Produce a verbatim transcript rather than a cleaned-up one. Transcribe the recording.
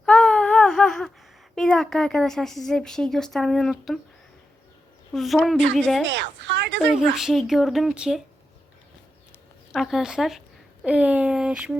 Ha ha ha ha. Bir dakika arkadaşlar, size bir şey göstermeyi unuttum. Zombi bir de öyle bir şey gördüm ki. Arkadaşlar ee, şimdi.